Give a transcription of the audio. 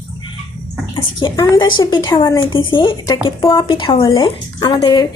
আজকে আমদাসে পিঠা বানাইতেছি, এটাকে পোয়া পিঠা বলে। আমাদের।